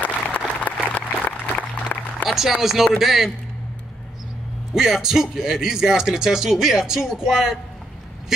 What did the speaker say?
I challenge Notre Dame. We have two, hey, these guys can attest to it. We have two required.